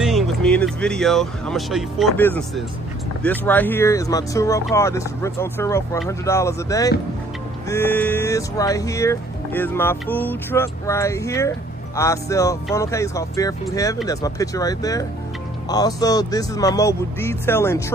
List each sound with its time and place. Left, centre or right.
0.0 s speech: centre